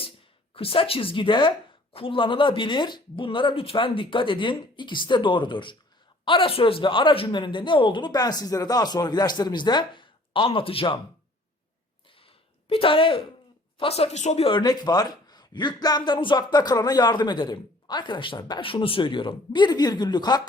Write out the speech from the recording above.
Kısa çizgide kullanılabilir. Bunlara lütfen dikkat edin. İkisi de doğrudur. Ara söz ve ara cümlenin de ne olduğunu ben sizlere daha sonraki derslerimizde anlatacağım. Bir tane fasafiso bir örnek var. Yüklemden uzakta kalana yardım ederim. Arkadaşlar, ben şunu söylüyorum. Bir virgüllük hak.